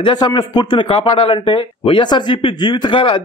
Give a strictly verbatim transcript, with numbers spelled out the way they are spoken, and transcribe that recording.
ప్రజాస్వామ్య స్ఫూర్తిని కాపాడాలంటే వైఎస్ఆర్సీపీ జీవితకాల.